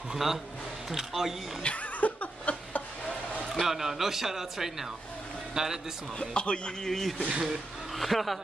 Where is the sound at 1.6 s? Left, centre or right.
Left.